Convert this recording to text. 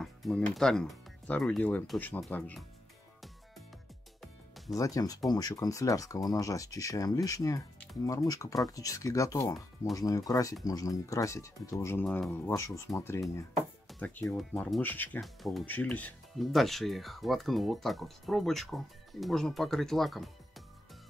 Моментально. Вторую делаем точно так же. Затем с помощью канцелярского ножа счищаем лишнее. И мормышка практически готова. Можно ее красить, можно не красить. Это уже на ваше усмотрение. Такие вот мормышечки получились. Дальше я их воткну вот так вот в пробочку. И можно покрыть лаком.